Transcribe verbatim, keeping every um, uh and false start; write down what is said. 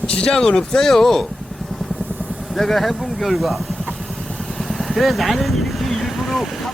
지장은 없어요. 내가 해본 결과. 그래, 나는 이렇게 일부러.